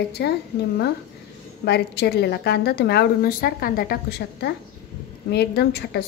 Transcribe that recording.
निम्म बारीक चिरलेला कांदा, तुम्ही आवडीनुसार कांदा टाकू शकता. मी एकदम छोटा.